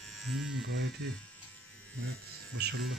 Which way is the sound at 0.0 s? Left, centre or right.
Centre.